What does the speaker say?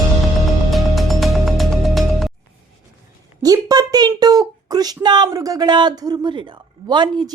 28 ಕೃಷ್ಣ ಮೃಗಗಳ ದುರ್ಮರಣ. ವನ್ಯಜೀವಿ.